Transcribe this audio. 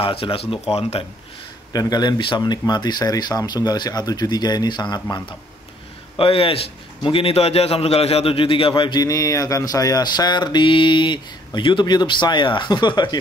Jelas untuk konten. Dan kalian bisa menikmati seri Samsung Galaxy A73 ini sangat mantap. Oke guys, mungkin itu aja Samsung Galaxy A73 5G ini akan saya share di YouTube saya.